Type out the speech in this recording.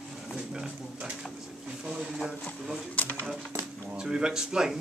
I think that covers it. Do you follow the logic behind that? So we've explained.